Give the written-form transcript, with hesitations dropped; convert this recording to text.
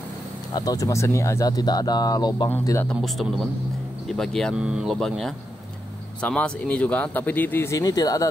Atau cuma seni aja, tidak ada lubang, tidak tembus teman-teman di bagian lubangnya. Sama ini juga, tapi di sini tidak ada.